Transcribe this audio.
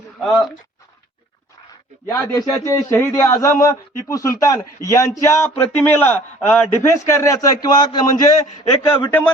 या देशाचे शहीद आझम टिपू सुलतान यांच्या प्रतिमेला डिफेन्स करण्याचं किंवा म्हणजे एक विटंबना.